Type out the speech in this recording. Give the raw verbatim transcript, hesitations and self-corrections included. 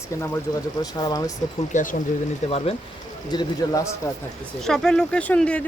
Screen number যোগাযোগ করে সারা বাংলাদেশ থেকে full cash on delivery নিতে পারবেন, যেটা video last colour থাকতেছে। শপের লোকেশন দিয়ে।